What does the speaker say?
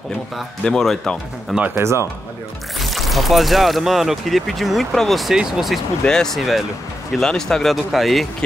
Montar. Demorou então. É nóis, Caizão. Valeu. Rapaziada, mano, eu queria pedir muito pra vocês, se vocês pudessem, velho, ir lá no Instagram do Caê, que